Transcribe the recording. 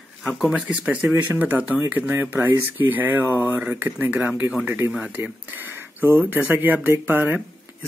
आपको मैं इसकी स्पेसिफिकेशन बताता हूँ कि कितने प्राइस की है और कितने ग्राम की क्वांटिटी में आती है। तो जैसा कि आप देख पा रहे हैं,